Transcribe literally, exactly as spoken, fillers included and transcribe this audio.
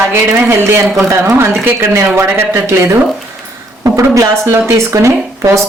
తాగేయడమే healthy అనుకుంటాను, అందుకే ఇక్కడ నేను వడగట్టట్లేదు. ఇప్పుడు గ్లాసులో తీసుకుని పోసు.